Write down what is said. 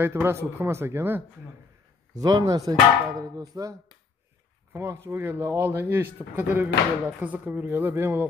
Aytib расход qilmas ekan, a? Zo'r narsa ekan, qadrli do'stlar. Qilmoqchi bo'lganlar, oldin eshitib, qidirib yurganlar, qiziqib yurganlar bemalol.